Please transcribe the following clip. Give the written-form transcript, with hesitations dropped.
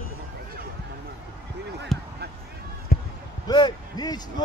Bă, nici nu.